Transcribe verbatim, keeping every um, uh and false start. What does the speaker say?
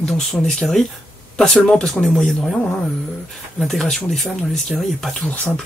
dans son escadrille. Pas seulement parce qu'on est au Moyen-Orient, hein, euh, l'intégration des femmes dans l'escadrille n'est pas toujours simple.